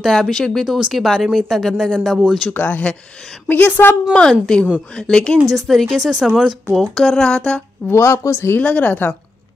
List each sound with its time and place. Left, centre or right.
0.0 s speech: centre
2.5 s speech: left
4.1 s speech: centre
5.4 s speech: centre
7.0 s speech: centre
7.2 s a sound: left
7.9 s speech: left
8.5 s speech: left